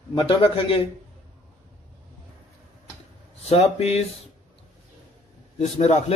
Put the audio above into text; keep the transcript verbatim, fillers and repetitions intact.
Mutton रखेंगे, सब piece इसमें रख।